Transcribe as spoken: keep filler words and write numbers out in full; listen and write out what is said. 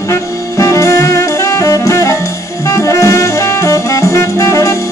(no speech)